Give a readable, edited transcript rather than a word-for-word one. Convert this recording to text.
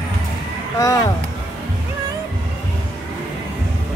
เออ